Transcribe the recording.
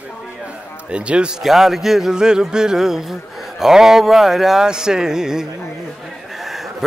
And just gotta get a little bit of all right, I say.